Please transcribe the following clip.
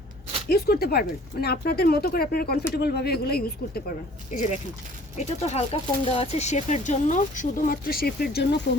Use করতে পারবেন, মানে আপনাদের মতো করে আপনারা কমফোর্টেবলভাবে এগুলো ইউজ করতে পারবেন। এই যে দেখেন, এটা তো হালকা ফোম দেওয়া আছে শেপের জন্য, শুধুমাত্র শেপের জন্য ফোম।